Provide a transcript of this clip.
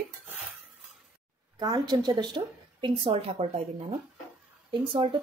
ಕಾಲು ಚಮಚದಷ್ಟು pink salt ಹಾಕೊಳ್ತಾ ಇದ್ದೀನಿ ನಾನು. Pink salt.